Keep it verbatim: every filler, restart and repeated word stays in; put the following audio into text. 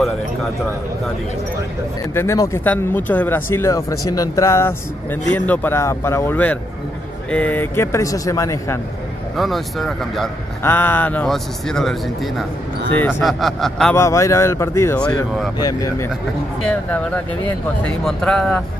Dólares cada entrada, cada ticket. Entendemos que están muchos de Brasil ofreciendo entradas, vendiendo para, para volver. Eh, ¿Qué precios se manejan? No, no, estoy a cambiar. Ah, no. Voy a asistir a la Argentina. Sí, sí. Ah, va, va a ir a ver el partido. Va a ir a- Sí, voy a Bien, bien, bien. Bien, la verdad que bien, conseguimos entradas.